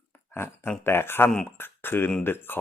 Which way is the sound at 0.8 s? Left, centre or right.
Left.